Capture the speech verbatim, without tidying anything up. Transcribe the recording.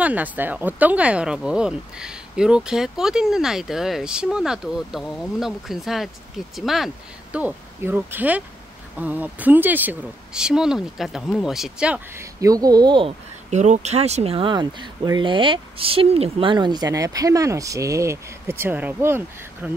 안 났어요. 어떤가요, 여러분? 요렇게 꽃 있는 아이들 심어놔도 너무너무 근사하겠지만 또 요렇게 어, 분재식으로 심어 놓으니까 너무 멋있죠? 요거 요렇게 하시면 원래 십육만 원이잖아요. 팔만 원씩. 그쵸, 여러분? 그런데